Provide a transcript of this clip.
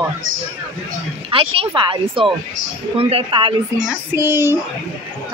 Aí tem vários, ó, com detalhezinho assim.